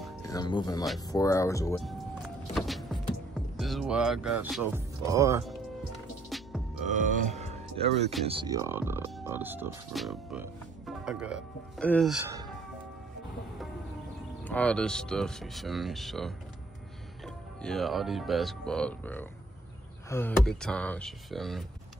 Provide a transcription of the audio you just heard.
And I'm moving like 4 hours away. This is what I got so far. I really can't see all the stuff for real, but I got this, all this stuff, you feel me? So yeah, all these basketballs, bro. Good times, you feel me?